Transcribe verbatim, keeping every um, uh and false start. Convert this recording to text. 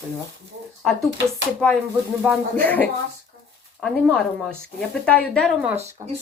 Пила. А ту посипаємо в одну банку. А де ромашка? А нема ромашки. Я питаю, де ромашка? І.